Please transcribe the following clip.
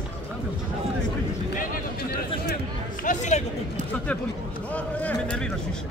Šta si lego? Šta te boli? Me nerviraš više.